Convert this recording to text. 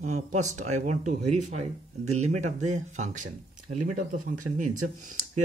First I want to verify the limit of the function. The limit of the function means here.